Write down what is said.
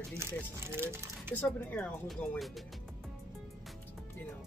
Defense is good. It's up in the air on who's going to win today. You know,